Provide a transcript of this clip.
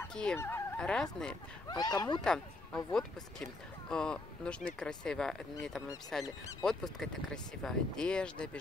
Такие разные. А кому-то в отпуске нужны красивые, мне там написали, отпуск — это красивая одежда,